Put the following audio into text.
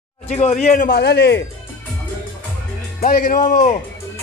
Chicos, 10 nomás, dale. Dale que nos vamos.